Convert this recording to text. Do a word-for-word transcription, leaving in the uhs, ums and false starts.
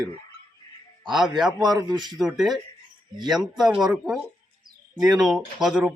ఆ వ్యాపార దృష్టితోటే ఎంతవరకు నేను పది రూపాయలు.